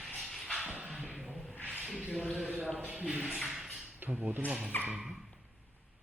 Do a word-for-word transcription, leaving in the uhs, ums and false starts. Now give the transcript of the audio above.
더 못 올라가거든요.